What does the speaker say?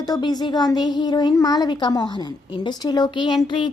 తో బిజీగా ఉంది హీరోయిన్ మాళవిక మోహనన్. ఇండస్ట్రీలోకి ఎంట్రీ.